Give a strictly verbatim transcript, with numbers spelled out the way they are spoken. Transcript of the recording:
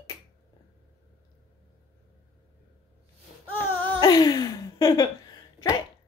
Try it.